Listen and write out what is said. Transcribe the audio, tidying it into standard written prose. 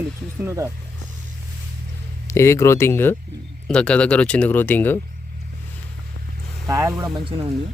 చూస్తున్నారా? ఇది గ్రోతింగ్ దగ్గర దగ్గర వచ్చింది గ్రోతింగ్. కాయలు కూడా మంచిగానే ఉంది.